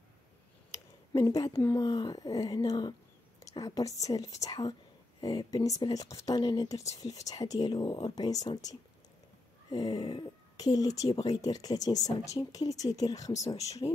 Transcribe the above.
من بعد ما هنا عبرت الفتحة، بالنسبة لهاد القفطان أنا درت في الفتحة ديالو 40 سنتيم. كاين اللي تيبغي يدير 30 سنتيم، كاين اللي تيدير 25.